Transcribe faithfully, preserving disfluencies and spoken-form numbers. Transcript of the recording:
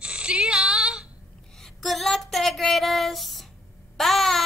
See ya! Good luck, third graders. Bye!